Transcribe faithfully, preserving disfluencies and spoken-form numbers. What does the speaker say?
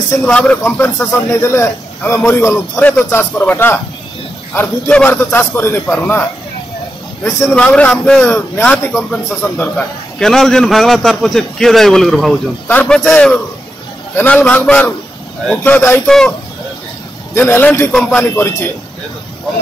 ନିଶ୍ଚିତ ଭାବରେ କମ୍ପେନସେସନ ନେଇଦେଲେ ଆମେ ମରିଗଲୁ। ଥରେ ତ ଚାଷ କରବାଟା, ଆର୍ ଦ୍ୱିତୀୟ ବାର ତ ଚାଷ କରି ନାଇଁ ପାରୁନା। ନିଶ୍ଚିତ ଭାବରେ ଆମକେ ନିହାତି କମ୍ପେନସେସନ ଦରକାର। କେନାଲ ଯେନ୍ ଭାଙ୍ଗଲା, ତାର ପଛେ କିଏ ଦାୟୀ ବୋଲିକରି ଭାବୁଛନ୍? ତାର ପଛେ କେନାଲ ଭାଙ୍ଗବାର ମୁଖ୍ୟ ଦାୟିତ୍ୱ ଯେନ୍ L N T company କରିଛେ।